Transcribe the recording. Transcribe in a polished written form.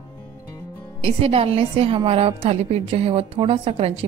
इसे डालने से हमारा थालीपीठ जो है वो थोड़ा सा क्रंची